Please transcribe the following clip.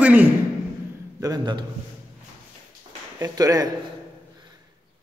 Seguimi! Dove è andato? Ettore!